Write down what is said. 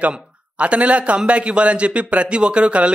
అతనిలా comeback ఇవ్వాలని చెప్పి ప్రతి ఒక్కరూ కలలు.